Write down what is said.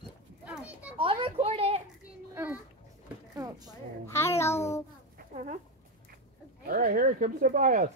I'll record it. Oh. Hello. Uh-huh. All right, Harry, come sit by us.